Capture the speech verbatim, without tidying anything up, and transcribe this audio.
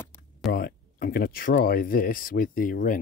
Right, I'm gonna try this with the wrench.